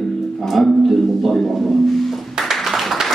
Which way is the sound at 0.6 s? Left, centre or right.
Centre.